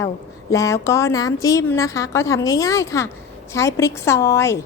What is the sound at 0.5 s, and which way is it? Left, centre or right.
A woman's voice, centre.